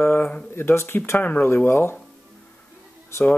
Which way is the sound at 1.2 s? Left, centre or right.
Left.